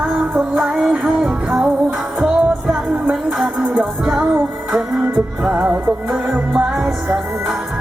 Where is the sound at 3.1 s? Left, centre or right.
Centre.